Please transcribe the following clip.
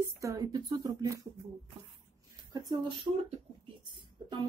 300 и 500 рублей футболка. Хотела шорты купить, потому